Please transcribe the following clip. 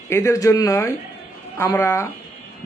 এদের জন্যই আমরা।